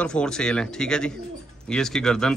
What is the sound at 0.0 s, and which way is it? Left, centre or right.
A man's voice, centre.